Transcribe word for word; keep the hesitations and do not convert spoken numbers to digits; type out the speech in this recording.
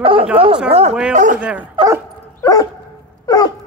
Where the dogs are? Way over there.